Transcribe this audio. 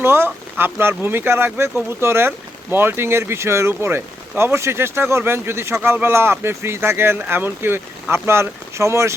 আপনার ভূমিকা রাখবে কবুতরের মল্টিংয়ের বিষয়ের উপরে। তো অবশ্যই চেষ্টা করবেন যদি সকালবেলা আপনি ফ্রি থাকেন, এমনকি আপনার সময়ের।